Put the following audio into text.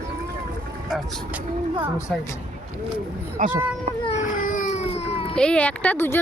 আচ্ছা, তুমি সাইড আসো। এই একটা দুজন।